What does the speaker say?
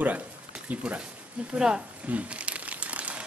プライ。ニプライ。ニプライ。うん。